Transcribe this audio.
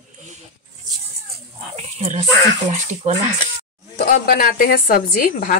रस्सी प्लास्टिक वाला। तो अब बनाते हैं सब्जी। भात।